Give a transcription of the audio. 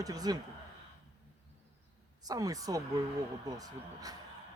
Взимку. Самий сок бойового досвіду.